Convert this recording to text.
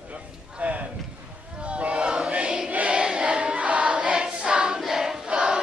En Koning Willem-Alexander.